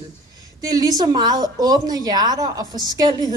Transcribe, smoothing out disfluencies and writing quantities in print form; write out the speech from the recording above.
Det er lige så meget åbne hjerter og forskellighed.